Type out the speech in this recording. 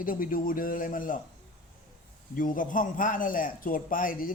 ไม่ต้องไปดูเดินอะไรมันหรอก อยู่กับห้องพระนั่นแหละ สวดไปเดี๋ยว